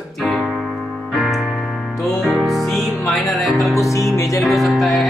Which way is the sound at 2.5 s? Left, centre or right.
Centre.